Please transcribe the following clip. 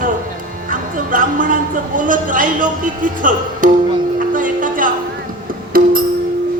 आमचं ब्राह्मणांचं बोलत राहिलो की तिथं आता एखाद्या.